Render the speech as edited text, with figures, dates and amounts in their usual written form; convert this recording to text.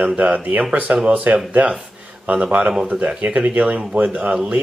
And the Empress, and we also have Death on the bottom of the deck. You could be dealing with Leo.